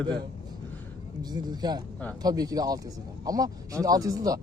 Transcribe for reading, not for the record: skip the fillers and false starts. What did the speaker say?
Biz ne dedik ha? Ha. Tabii ki de altyazılı. Ama şimdi altyazılı da.